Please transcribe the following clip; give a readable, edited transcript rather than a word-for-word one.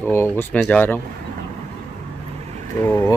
तो उसमें जा रहा हूँ। तो।